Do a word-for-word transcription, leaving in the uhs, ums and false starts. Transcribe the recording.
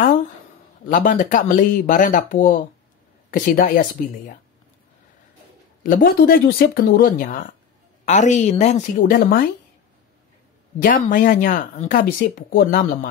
Laban deka meli barang dapur ke sida iya sebilik. Lebuh tudah Joseph ke nurun nya, hari endang sigi udah lemai. Jam maya nya engka bisi pukul enam lemai.